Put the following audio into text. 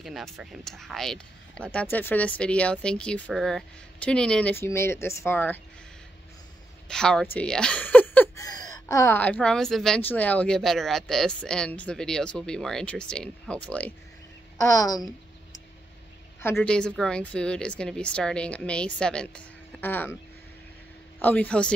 Enough for him to hide. But that's it for this video. Thank you for tuning in if you made it this far. Power to you. I promise eventually I will get better at this and the videos will be more interesting, hopefully. 100 Days of Growing Food is going to be starting May 7th. I'll be posting